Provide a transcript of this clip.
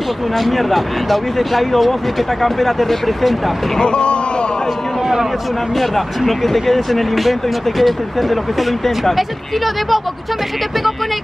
Sos una mierda, la hubiese traído vos y es que esta campera te representa. Lo que estás diciendo para mí es una mierda. No que te quedes en el invento y no te quedes en ser de los que solo intentan. Ese estilo de bobo, escuchame, yo te pego con el